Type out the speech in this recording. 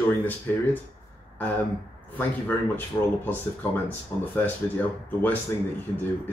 During this period. Thank you very much for all the positive comments on the first video. The worst thing that you can do